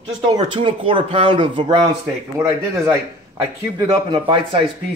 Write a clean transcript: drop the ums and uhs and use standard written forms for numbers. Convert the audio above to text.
Just over 2¼ pound of a round steak. And what I did is I cubed it up in a bite-sized piece.